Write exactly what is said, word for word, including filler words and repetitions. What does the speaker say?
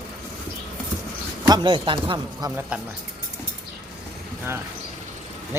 คว่ำเลยตันคว่ำคว่ำแล้วตัดมา อ่า